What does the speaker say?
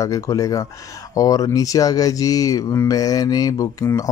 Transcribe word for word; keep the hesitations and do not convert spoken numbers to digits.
आके खुलेगा। और नीचे आ गए जी, मैंने बुकिंग।